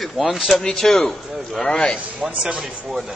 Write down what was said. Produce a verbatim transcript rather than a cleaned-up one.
One seventy-two. All right. One seventy-four now.